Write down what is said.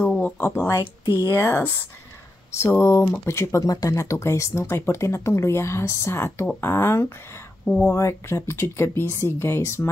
Woke up like this. So, mapatyoy pagmata na to, guys, no? Kay porte na tong luyahas sa ato ang work. Grabe jud ka busy, guys.